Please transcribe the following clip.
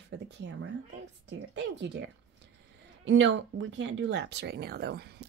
For the camera. Thanks, dear. Thank you, dear. No, we can't do laps right now, though.